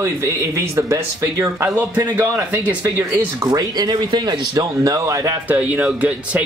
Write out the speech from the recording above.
If he's the best figure. I love Pentagon. I think his figure is great and everything. I just don't know. I'd have to, you know, take